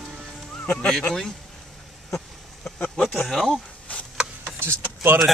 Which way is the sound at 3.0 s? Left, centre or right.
Centre.